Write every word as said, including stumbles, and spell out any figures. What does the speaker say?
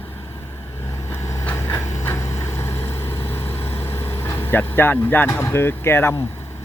จัดจ้านย่านอำเภอแกดำ